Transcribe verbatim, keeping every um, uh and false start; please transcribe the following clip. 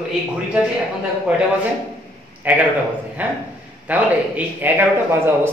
এই ঘড়িটাতে এখন দেখো কয়টা বাজে? এগারোটা বাজে। হ্যাঁ, তাহলে এই এগারোটা বাজা অবস্থা।